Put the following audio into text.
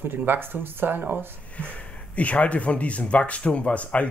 Mit den Wachstumszahlen aus? Ich halte von diesem Wachstum, was